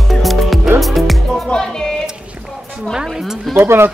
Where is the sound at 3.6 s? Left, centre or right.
Right.